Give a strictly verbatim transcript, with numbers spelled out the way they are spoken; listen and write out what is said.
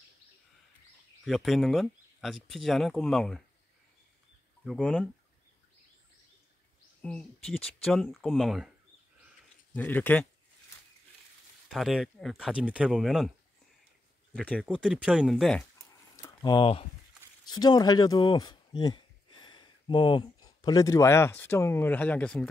그 옆에 있는 건 아직 피지 않은 꽃망울. 요거는 음, 피기 직전 꽃망울. 네, 이렇게 다래 가지 밑에 보면은 이렇게 꽃들이 피어 있는데, 어, 수정을 하려도 이 뭐 벌레들이 와야 수정을 하지 않겠습니까?